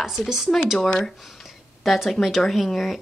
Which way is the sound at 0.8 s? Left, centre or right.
Centre.